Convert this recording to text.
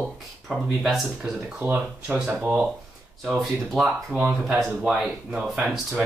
Probably better because of the colour choice I bought. So obviously the black one compared to the white, no offence to